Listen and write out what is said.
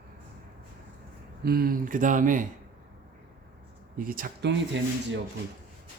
그 다음에 이게 작동이 되는지 여부.